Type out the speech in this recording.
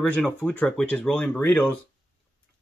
Original food truck, which is Rolling Burritos.